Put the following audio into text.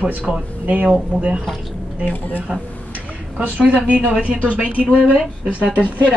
It's called Neo-Mudéjar. Neo-Mudéjar. Construida en 1929, es la tercera.